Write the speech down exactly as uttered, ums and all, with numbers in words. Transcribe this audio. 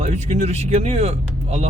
Üç gündür ışık yanıyor. Allah.